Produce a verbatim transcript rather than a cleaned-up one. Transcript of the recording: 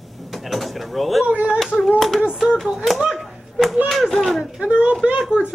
And I'm just gonna roll it. Oh, it actually rolls in a circle. And look, there's letters on it, and they're all backwards.